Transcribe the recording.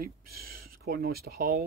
It's quite nice to hold.